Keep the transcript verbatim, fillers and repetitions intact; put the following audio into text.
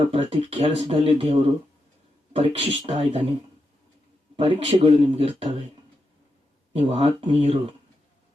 ಪ್ರತಿ ಕೆಲಸದಲ್ಲಿ ದೇವರು ಪರೀಕ್ಷಿಸ್ತಾ ಇದ್ದಾನೆ. ಪರೀಕ್ಷೆಗಳು ನಿಮಗಿರ್ತವೆ. ನೀವು ಆತ್ಮೀಯರು.